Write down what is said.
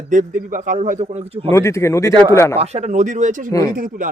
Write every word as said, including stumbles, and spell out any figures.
দেব দেবী বা কারোর হয়তো কোনো কিছু হবে। নদী থেকে নদী থেকে তুলে আনা। পাশে একটা নদী রয়েছে, সেই নদী থেকে তুলে আনা।